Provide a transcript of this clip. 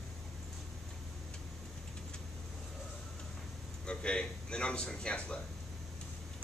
Okay, and then I'm just going to cancel that.